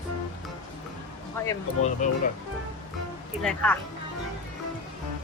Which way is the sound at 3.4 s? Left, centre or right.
Centre.